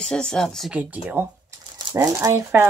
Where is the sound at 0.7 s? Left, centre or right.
Centre.